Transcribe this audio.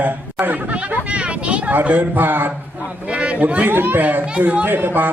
เดินผ่าน หมู่ที่ 18 คือเทศบาล